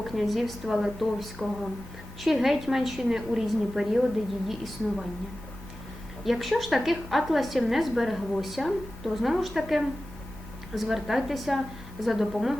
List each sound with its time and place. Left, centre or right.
0.0 s a woman's voice: centre
6.2 s a woman's voice: centre